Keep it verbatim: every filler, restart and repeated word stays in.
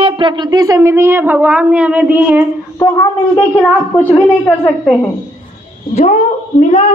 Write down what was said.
प्रकृति से मिली हैं, भगवान ने हमें दी हैं, तो हम इनके खिलाफ कुछ भी नहीं कर सकते हैं। जो मिला।